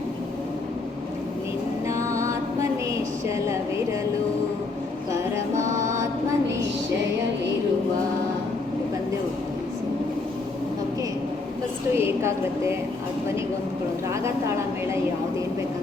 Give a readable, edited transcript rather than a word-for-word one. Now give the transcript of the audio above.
ನಿನ್ನಾತ್ಮ ನಿಶ್ಚಲವಿರಲು ಪರಮಾತ್ಮ ನಿಶ್ಚಯವಿರುವ ಬಂದೇ ಹೋಗ್ತದೆ. ಓಕೆ, ಫಸ್ಟು ಏಕಾಗ್ರತೆ, ಆ ಧ್ವನಿಗೆ ಹೊಂದ್ಕೊಳ್ಳೋದು. ರಾಗ ತಾಳ ಮೇಳ ಯಾವ್ದು ಏನು ಬೇಕಾದ್ರೂ.